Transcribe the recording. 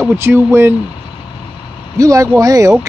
With you when you like, well, hey, okay.